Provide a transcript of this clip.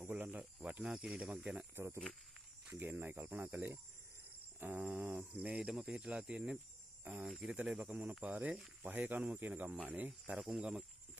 ඔයගොල්ලන්ට වටිනා කියන ඉඩමක් ගැන තොරතුරු ගේන්නයි කල්පනා කළේ. මේ ඉඩම පිහිටලා තියෙන්නේ කිරිතලේ බකමුණ පාරේ පහේ කණුව කියන ගම්මානයේ තරකුම්ගම.